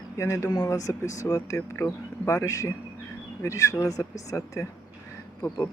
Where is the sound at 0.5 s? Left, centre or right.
Left.